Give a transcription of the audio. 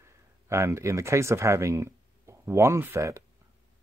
And in the case of having one FET,